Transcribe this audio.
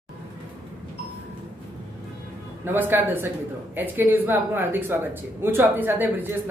નમસ્કાર દર્શક મિત્રો, એચકે ન્યૂઝમાં આપનું હાર્દિક સ્વાગત છે. હું છું આપની સાથે બ્રિજેશ.